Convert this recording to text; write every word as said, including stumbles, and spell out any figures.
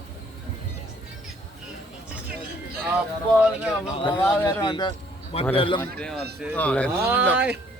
അപ്പൊ മറ്റെല്ലാം. ആ, എല്ലാം.